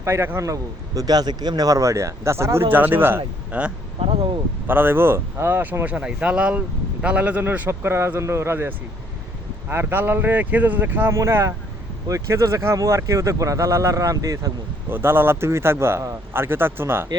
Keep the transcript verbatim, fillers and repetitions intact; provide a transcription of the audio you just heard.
পাইরা খাওয়ান নেবো। ওই গাছে কেমনে পারবা এটা? গাছে গুড়ি পারা যাবো, জ্বালা দিবা? সমস্যা নাই। হ্যাঁ, পারা যাবো। পারা যাইবো? হ্যাঁ, সমস্যা নাই। দালাল দালালের জন্য সব করার জন্য রাজি আছি। আর দালাল রে খেজুর যে খাওয়ামু না, ওই খেজুর যে খাওয়ামু আর কেউ দেখবো না, দালাল আর রাম দিয়ে থাকবো। ও দালাল আর তুমি থাকবা, হ্যাঁ। আর কেউ থাকতো না।